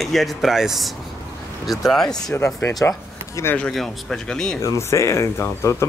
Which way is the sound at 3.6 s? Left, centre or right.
Centre.